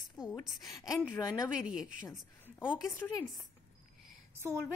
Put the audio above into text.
Spots and runaway reactions. Okay students. Solvent.